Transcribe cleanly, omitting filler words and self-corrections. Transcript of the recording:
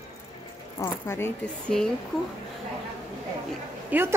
Ó, 45. E o